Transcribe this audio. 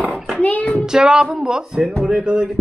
Ne? Cevabım bu. Senin oraya kadar.